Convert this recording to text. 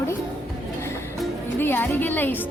ನೋಡಿ, ಇದು ಯಾರಿಗೆಲ್ಲ ಇಷ್ಟ.